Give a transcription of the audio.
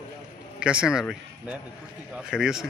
कैसे हैं मेरे भाई? मैं बिल्कुल ठीक, आप खैरियत से?